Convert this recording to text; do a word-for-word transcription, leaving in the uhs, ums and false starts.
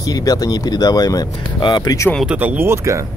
Ребята, непередаваемые. А, причем вот эта лодка,